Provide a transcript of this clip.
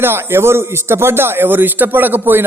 ఎవరు ఇష్టపడ్డా ఎవరు ఇష్టపడకపోయినా.